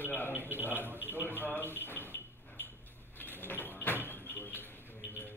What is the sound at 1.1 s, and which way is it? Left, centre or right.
Music, left.